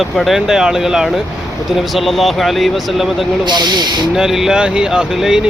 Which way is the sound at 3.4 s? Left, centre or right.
Right.